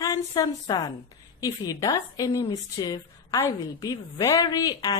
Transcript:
Handsome son. If he does any mischief, I will be very angry.